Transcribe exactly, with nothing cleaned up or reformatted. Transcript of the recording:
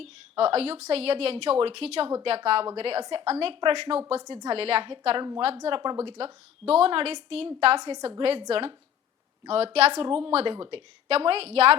अ, अय्यूब सय्यद यांच्या ओळखीच्या होत्या का वगैरे असे अनेक प्रश्न उपस्थित झालेले आहेत. कारण मुळात जर आपण बघितलं, दोन अडीच तीन तास हे सगळेच जण अ, त्याच रूममध्ये होते. त्यामुळे या.